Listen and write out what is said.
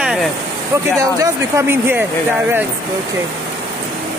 Okay, they will just be coming here direct. Okay.